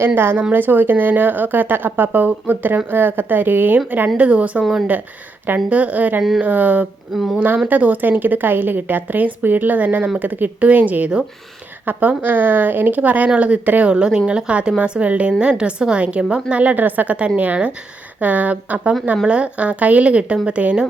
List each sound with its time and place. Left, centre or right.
0.0 s a woman's voice: right
0.5 s a woman's voice: right
4.2 s a woman's voice: right
5.6 s a woman's voice: right
7.1 s speech: centre
7.3 s a woman's voice: right
13.9 s a woman's voice: centre